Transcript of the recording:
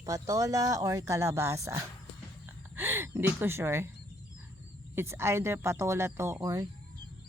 Patola or kalabasa. Hindi ko sure. It's either patola to or